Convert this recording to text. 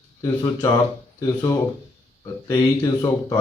304, 323, 341।